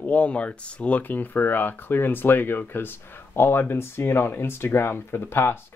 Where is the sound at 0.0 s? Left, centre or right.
Left.